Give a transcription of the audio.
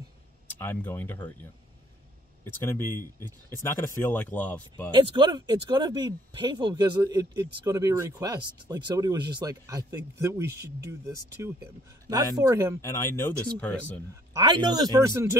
I'm going to hurt you. It's not going to feel like love, but it's gonna be painful because it's gonna be a request. Like somebody was just like, I think that we should do this to him, not for him. And I know this person. I know this person too.